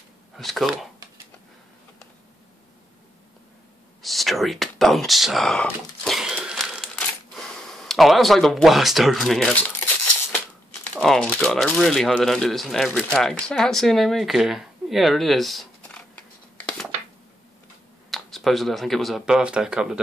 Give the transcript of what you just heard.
That's cool. Street Bouncer. Oh, that was like the worst opening ever. Oh god, I really hope they don't do this in every pack. Is that Hatsune Miku? Yeah, it is. Supposedly, I think it was her birthday a couple of days.